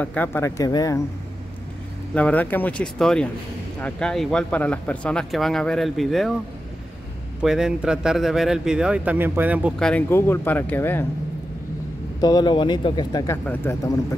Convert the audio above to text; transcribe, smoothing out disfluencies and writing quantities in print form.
Acá para que vean. La verdad que mucha historia. Acá igual para las personas que van a ver el video, pueden tratar de ver el video y también pueden buscar en Google para que vean todo lo bonito que está acá. Para que tomar un